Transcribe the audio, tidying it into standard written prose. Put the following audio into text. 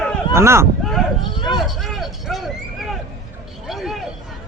అన్నా.